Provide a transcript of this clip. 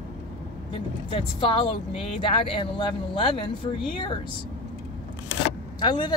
That's followed me, that and 1111, for years. I live in